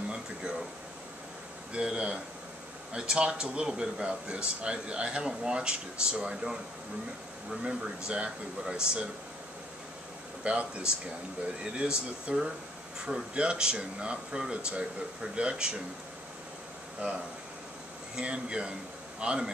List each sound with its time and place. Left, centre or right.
1.7 s speech: centre
7.6 s speech: centre
10.4 s speech: right
12.3 s speech: centre
17.0 s speech: right